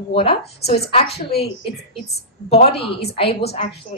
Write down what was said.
Water. So it's actually, its body is able to actually